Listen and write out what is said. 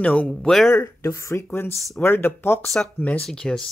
Know where the frequency, where the POCSAG messages